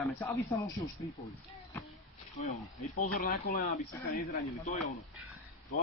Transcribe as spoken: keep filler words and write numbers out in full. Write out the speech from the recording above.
Sa a vy sa môžete už pripojiť. To je ono. Hej, pozor na kolena, aby ste sa nezranili. To je ono.